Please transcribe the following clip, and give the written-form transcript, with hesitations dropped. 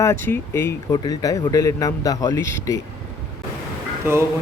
আছি এই হোটেলটায়, হোটেলের নাম the হলিস্টে। তো।